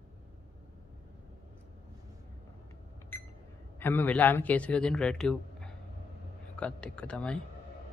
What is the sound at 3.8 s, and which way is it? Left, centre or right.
Speech, centre.